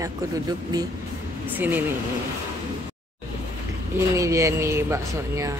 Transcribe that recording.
Aku duduk di sini nih. Ini dia nih baksonya.